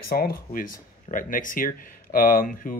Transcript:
Alexandre, who is right next here, who